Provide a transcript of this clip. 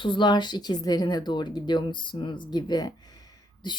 30'lar ikizlerine doğru gidiyormuşsunuz gibi.